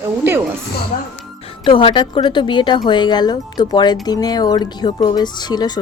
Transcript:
উঠে। তো হঠাৎ করে তো বিয়েটা হয়ে গেল। তো পরের দিনে ওর গৃহপ্রবেশ ছিল।